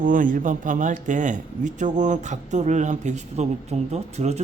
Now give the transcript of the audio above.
일반 파마 할 때 위쪽은 각도를 한 120도 정도 들어줘.